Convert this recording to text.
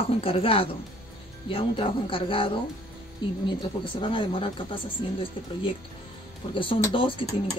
Encargado, ya un trabajo encargado, y mientras, porque se van a demorar capaz haciendo este proyecto, porque son dos que tienen que